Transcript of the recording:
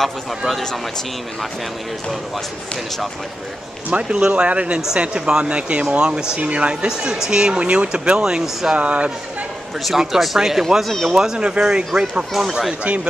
Off with my brothers on my team and my family here as well to watch me finish off my career. Might be a little added incentive on that game along with senior night. This is a team when you went to Billings, to be quite frank, it wasn't a very great performance for the team.